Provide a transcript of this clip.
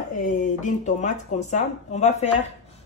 D'une tomate comme ça. On va faire.